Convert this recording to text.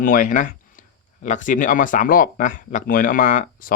หน่วยนะ หลัก10นี่เอามา 3 รอบนะหลักหน่วยเนี่ยเอามา